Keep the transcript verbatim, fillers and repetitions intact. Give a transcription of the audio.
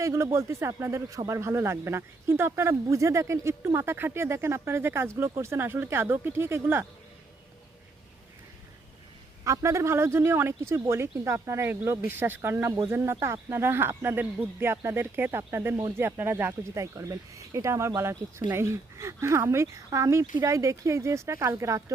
এগুলো বলতেছে আপনাদের সবার ভালো লাগবে না, কিন্তু আপনারা বুঝে দেখেন, একটু মাথা খাটিয়ে দেখেন আপনারা যে কাজগুলো করছেন আসলে কি আদৌ কি ঠিক এগুলা? আপনাদের ভালোর জন্য অনেক কিছু বলি, কিন্তু আপনারা এগুলো বিশ্বাস করেন না, বোঝেন না। তা আপনারা আপনাদের বুদ্ধি, আপনাদের ক্ষেত, আপনাদের মর্জি, আপনারা যা খুশি তাই করবেন, এটা আমার বলার কিছু নাই। আমি আমি প্রায় দেখি এই জিনিসটা, কালকে রাত্রে।